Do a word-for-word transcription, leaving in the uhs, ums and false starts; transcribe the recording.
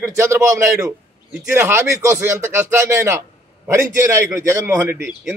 చంద్రబాబు నాయుడు, ఇచ్చిన హామీ కోసం ఎంత కష్టాన్నైనా భరించే నాయకుడు జగన్మోహన్ రెడ్డి.